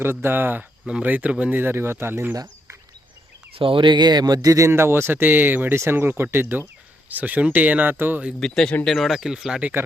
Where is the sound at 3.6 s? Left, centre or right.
Right.